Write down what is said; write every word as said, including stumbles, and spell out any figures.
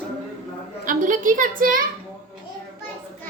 আব্দুল্লাহ কি খাচ্ছে?